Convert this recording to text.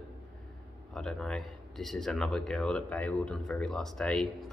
I don't know. This is another girl that bailed on the very last day.